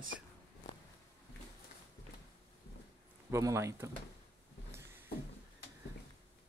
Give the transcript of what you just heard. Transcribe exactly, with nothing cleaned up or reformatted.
Vamos lá, então.